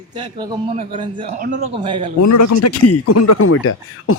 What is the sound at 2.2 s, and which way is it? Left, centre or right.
Speech, left.